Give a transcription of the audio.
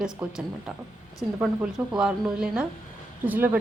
చేసుకోవచ్చు అనమాట. చింతపండు పులుసు ఒక వారం రోజులైనా ఫ్రిడ్జ్లో.